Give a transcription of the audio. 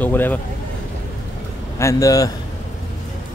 Or whatever. And